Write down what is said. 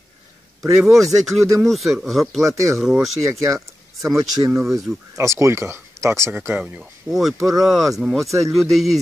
Привозять люди мусор, плати гроші, як я самочинно везу. А сколько? Такса какая у него? Ой, по-разному. Оце люди їздять.